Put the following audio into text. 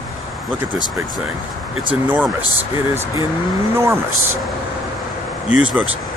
Look at this big thing. It's enormous. It is enormous. Used books.